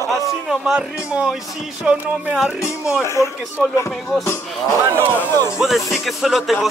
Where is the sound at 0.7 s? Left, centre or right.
Centre.